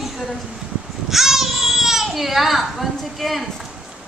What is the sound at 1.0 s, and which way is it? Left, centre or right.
Baby cry, centre.